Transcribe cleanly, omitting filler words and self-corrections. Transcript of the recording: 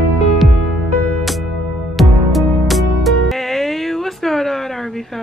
Hey, what's going on, RB?